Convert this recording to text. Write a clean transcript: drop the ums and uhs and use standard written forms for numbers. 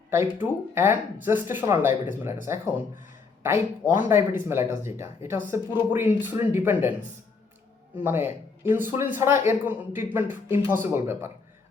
Type 2 and gestational diabetes mellitus. এখন type 1 diabetes mellitus যেটা, এটা হচ্ছে পুরোপুরি ইনসুলিন ডিপেন্ডেন্স, মানে ইনসুলিন ছাড়া এর কোনো ট্রিটমেন্ট ইম্পসিবল ব্যাপার।